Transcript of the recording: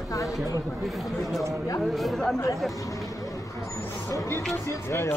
Ja, das andere ist ja. So geht das jetzt? Ja.